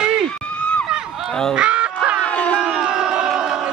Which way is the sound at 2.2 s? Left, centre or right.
Left.